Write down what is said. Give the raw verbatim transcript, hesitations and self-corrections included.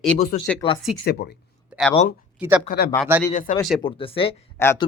এই বছর সে ক্লাস সিক্সে পড়ে এবং কিতাবখানায় মাদানী নেসাবে সে পড়তেছে। তুমি।